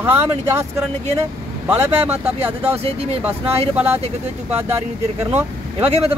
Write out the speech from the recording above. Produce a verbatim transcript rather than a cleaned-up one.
වහාම නිදහස් කරන්න කියන බලපෑමත් අපි අද දවසේදී මේ බස්නාහිර පළාත එකතු වෙච්ච උපාධිධාරීන් විදිහට කරනවා. ඒ වගේම.